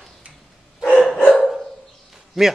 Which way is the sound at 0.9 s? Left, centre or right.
Centre.